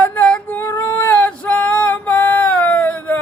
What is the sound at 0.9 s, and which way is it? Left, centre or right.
Female singing, left.